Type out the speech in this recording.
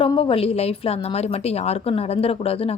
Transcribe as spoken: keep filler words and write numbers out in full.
ரொம்ப வலி லைஃப்பில். அந்த மாதிரி மட்டும் யாருக்கும் நடந்துடக்கூடாது. நான்.